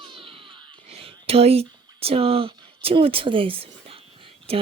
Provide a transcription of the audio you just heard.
저희 친구 초대했습니다.